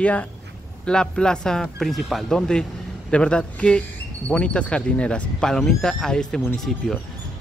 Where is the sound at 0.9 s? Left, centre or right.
Centre.